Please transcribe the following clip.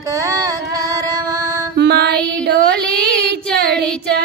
घरवा। माई डोली चढ़ी।